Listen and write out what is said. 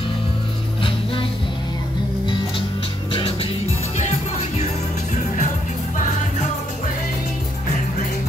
And my family will be there for you to help you find your way. And